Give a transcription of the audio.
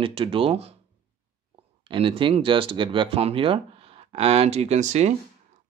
Need to do anything, just get back from here, and you can see